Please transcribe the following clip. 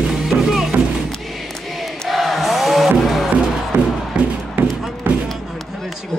항상 안타를 치고.